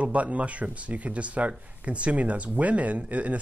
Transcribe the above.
Button mushrooms. You could just start consuming those. Women, in a